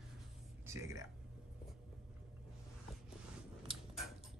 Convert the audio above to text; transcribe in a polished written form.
Check it out.